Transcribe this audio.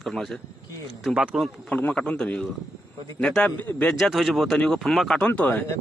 करना छै। की? तुम बात करो, फोनमा काटो न तनी एगो। नहीं तो बेइज्जत हो जबो, तनी एगो फोनमा काटो न तो।